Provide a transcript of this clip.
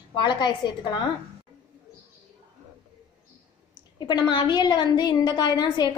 வாழைக்காயை சேர்த்துக்கலாம். இப்போ நம்ம அவியலில் வந்து இந்த காய் தான் சேர்க்கணும்.